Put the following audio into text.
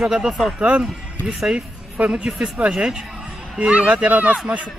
Jogador faltando, isso aí foi muito difícil pra gente. E o lateral nosso machucou.